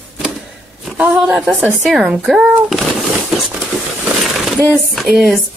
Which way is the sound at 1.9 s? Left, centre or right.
Centre.